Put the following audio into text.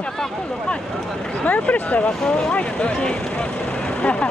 Pe acolo, hai. Mai oprește-la, că hai că ce.